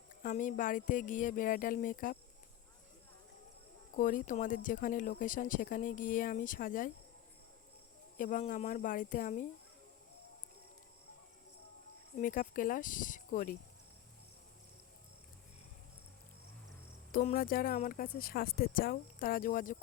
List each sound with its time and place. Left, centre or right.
0.1 s speech: left
3.9 s speech: left
8.2 s speech: left
12.1 s speech: left
17.1 s speech: left